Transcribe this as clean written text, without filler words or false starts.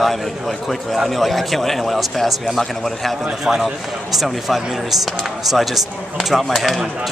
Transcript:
By me really quickly. I knew, like, I can't let anyone else pass me. I'm not going to let it happen in the final 75 meters. So I just dropped my head and